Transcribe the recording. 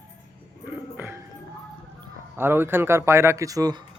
আর ওইখানকার পায়রা কিছু।